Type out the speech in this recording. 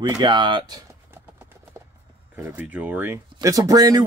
We got, could it be jewelry? It's a brand new